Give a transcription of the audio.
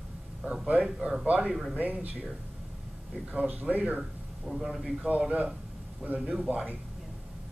Our body remains here because later we're going to be called up with a new body. Yeah.